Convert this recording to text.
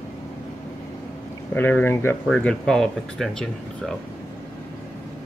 But everything's got pretty good polyp extension, so.